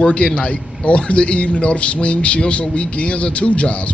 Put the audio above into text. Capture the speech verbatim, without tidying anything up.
Work at night or the evening or the swing shifts or weekends or two jobs.